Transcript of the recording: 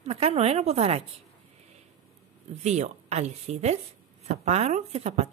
Να κάνω ένα ποδαράκι. Δύο αλυσίδες θα πάρω και θα πατήσω.